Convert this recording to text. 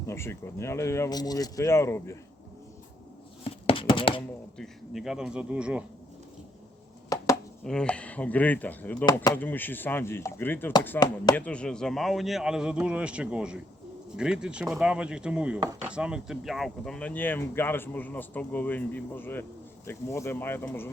Na przykład, nie? Ale ja wam mówię, jak to ja robię. Ja gadam o tych, nie gadam za dużo o grytach. Wiadomo, każdy musi sam wiedzieć. Grytów tak samo. Nie to, że za mało nie, ale za dużo jeszcze gorzej. Gryty trzeba dawać, jak to mówią. Tak samo jak te białko, tam no nie wiem, garść może na 100 gołębi, może jak młode mają, to może.